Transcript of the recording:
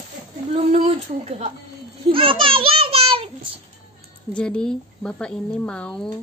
Belum nemu juga. Jadi bapak ini mau.